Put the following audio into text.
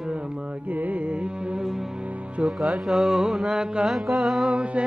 Magesam Shukashaunaka.